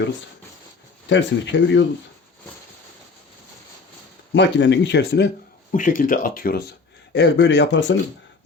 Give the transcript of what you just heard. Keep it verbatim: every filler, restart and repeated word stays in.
Tersini çeviriyoruz. Makinenin içerisine bu şekilde atıyoruz. Eğer böyle yaparsanız.